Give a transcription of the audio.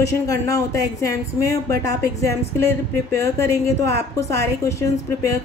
Question करना होता है एग्जाम्स में, बट आप एग्जाम्स के लिए प्रिपेयर करेंगे तो आपको सारे क्वेश्चंस प्रिपेयर।